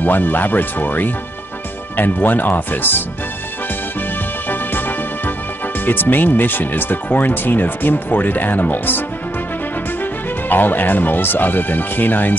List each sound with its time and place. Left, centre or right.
0.0 s speech: left
4.5 s music: left
5.9 s speech: left
10.5 s speech: left